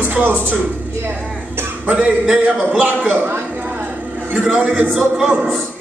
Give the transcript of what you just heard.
Close to. Yeah. But they have a block up. You can only get so close.